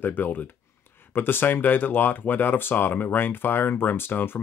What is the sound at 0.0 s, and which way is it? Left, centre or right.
Speech, left.